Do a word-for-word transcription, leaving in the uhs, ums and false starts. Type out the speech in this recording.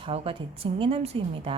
좌우가 대칭인 함수입니다.